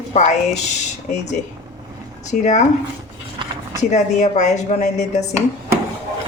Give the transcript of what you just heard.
পায়েস, এই যে চিরা চিরা দিয়ে পায়েস বানাই লইতাছি।